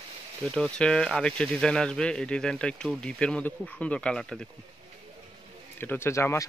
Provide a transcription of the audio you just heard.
তো এটা হচ্ছে আরেকটি ডিজাইন আসবে, এই ডিজাইনটা একটু ডিপের মধ্যে, খুব সুন্দর কালারটা দেখুন। এটা হচ্ছে জামা।